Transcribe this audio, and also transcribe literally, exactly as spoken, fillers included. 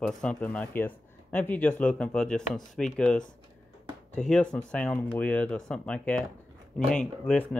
For something like this. And if you're just looking for just some speakers to hear some sound with or something like that, and you ain't listening.